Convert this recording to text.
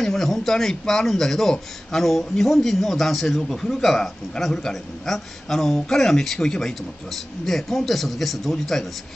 にもね、本当はね、いっぱいあるんだけど、日本人の男性で僕、古川君かな、古川玲君かな、彼がメキシコ行けばいいと思ってます。で、コンテストとゲスト同時大会です。